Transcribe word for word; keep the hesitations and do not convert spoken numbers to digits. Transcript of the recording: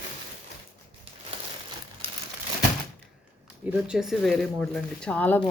ఇది వచ్చేసి వేరే మోడల్ అండి, చాలా బాగుంది.